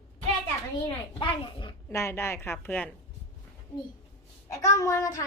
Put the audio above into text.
แม่จับอันนี้หน่อยได้เนี่ยนะ ได้ได้ค่ะเพื่อน นี่ แล้วก็ม้วนมาทาง